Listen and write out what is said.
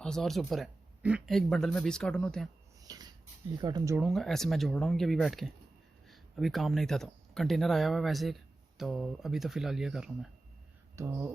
1000 से ऊपर है। एक बंडल में 20 कार्टून होते हैं। ये कार्टून जोड़ूंगा, ऐसे मैं जोड़ रहा हूँ कि अभी बैठ के, अभी काम नहीं था तो कंटेनर आया हुआ है वैसे एक, तो अभी तो फ़िलहाल ये कर रहा हूँ मैं। तो।